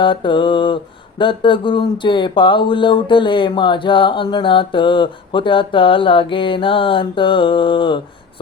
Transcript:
दत्तगुरूंचे पाऊल उठले माझ्या अंगणात, होत्याचा लागेना अंत.